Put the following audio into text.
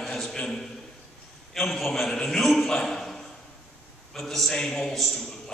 Has been implemented, a new plan, but the same old stupid plan.